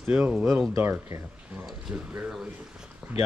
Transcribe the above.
Still a little dark out. Oh, just barely.